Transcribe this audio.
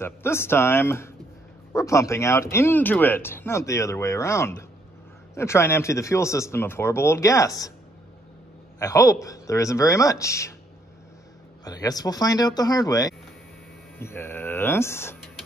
Except this time, we're pumping out into it, not the other way around. I'm gonna try and empty the fuel system of horrible old gas. I hope there isn't very much, but I guess we'll find out the hard way. Yes.